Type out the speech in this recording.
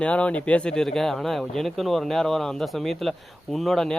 நேரம் நீ பேசிட்டு இருக்க, ஆனால் எனக்குன்னு ஒரு நேரம் வரும், அந்த சமயத்தில் உன்னோட.